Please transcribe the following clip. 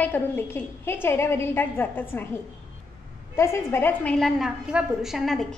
करून देखील हे चेहऱ्यावरील डाग जातच नाही. तसेच बऱ्याच महिलांना किंवा पुरुषांना देखील.